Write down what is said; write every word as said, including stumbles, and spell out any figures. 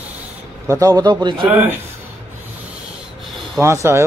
बताओ बताओ परिचय दो, कहाँ से आए हो?